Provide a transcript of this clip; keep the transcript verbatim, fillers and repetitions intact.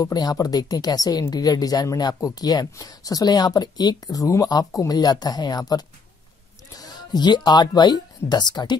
पर यहाँ पर देखते हैं कैसे इंटीरियर डिजाइन मैंने आपको किया है। सबसे पहले यहाँ पर एक रूम आपको मिल जाता है, यहाँ पर ये आठ बाई दस का, ठीक।